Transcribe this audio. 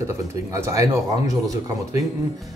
Davon trinken. Also eine Orange oder so kann man trinken.